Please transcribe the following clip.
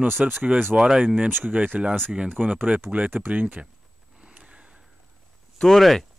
Srbskega izvora in nemškega, italijanskega in tako naprej, poglejte priimke. Torej,